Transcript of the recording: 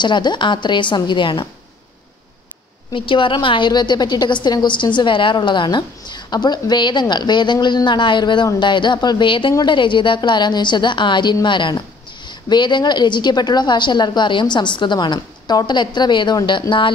അത് ആത്രേയ സംഹിതയാണ്. മിക്കവാറും ആയുർവേദത്തെ പറ്റിയിട്ടൊക്കെ സ്ഥിരം ക്വസ്റ്റ്യൻസ് വരാറുള്ളതാണ്. അപ്പോൾ വേദങ്ങളിൽ നിന്നാണ് ആയുർവേദം ഉണ്ടായത്. അപ്പോൾ വേദങ്ങളുടെ രചയിതാക്കൾ ആരാന്ന് ചോദിച്ചത് ആര്യന്മാരാണ്. വേദങ്ങൾ രചിക്കപ്പെട്ടുള്ള ഭാഷ എല്ലാവർക്കും അറിയാം, സംസ്കൃതമാണ്. ടോട്ടൽ എത്ര വേദമുണ്ട്? 4.